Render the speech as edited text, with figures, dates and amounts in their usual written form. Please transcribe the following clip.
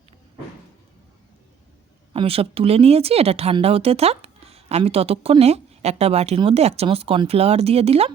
আমি সব তুলে নিয়েছি, এটা ঠান্ডা হতে থাক। আমি ততক্ষণে একটা বাটির মধ্যে 1 চামচ কর্নফ্লাওয়ার দিয়ে দিলাম।